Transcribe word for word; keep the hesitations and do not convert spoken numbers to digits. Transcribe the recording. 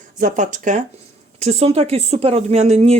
Za paczkę. Czy są to jakieś super odmiany? Nie.